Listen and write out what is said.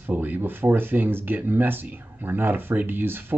Before things get messy. We're not afraid to use force.